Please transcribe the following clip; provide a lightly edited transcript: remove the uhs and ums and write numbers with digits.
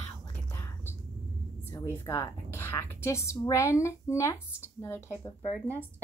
Wow, look at that. So we've got a cactus wren nest, another type of bird nest.